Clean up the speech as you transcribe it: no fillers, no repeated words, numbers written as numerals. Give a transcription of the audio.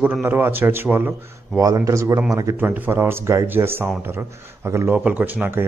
కూడా ఉన్నారు ఆ చర్చ్ వాళ్ళు. వాలంటీర్స్ కూడా మనకి 24 అవర్స్ గైడ్ చేస్తూ ఉంటారు. అక్కడ లోపలికి వచ్చినాక.